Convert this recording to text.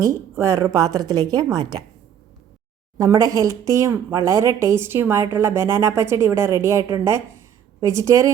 വേറൊരു പാത്രത്തിലേക്ക് മാറ്റാം. നമ്മുടെ ഹെൽത്തിയും വളരെ ടേസ്റ്റിയുമായിട്ടുള്ള ബനാന പച്ചടി ഇവിടെ റെഡി ആയിട്ടുണ്ട്. വെജിറ്റേറിയൻ.